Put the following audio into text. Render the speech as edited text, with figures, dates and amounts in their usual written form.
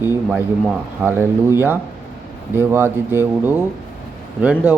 మహిమ. హల్లెలూయా. దేవాది దేవుడు రెండవ.